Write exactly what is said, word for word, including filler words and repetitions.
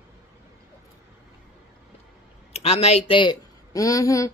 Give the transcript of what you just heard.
I made that. Mm-hmm.